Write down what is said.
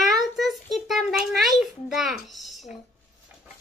Altos e também mais baixos.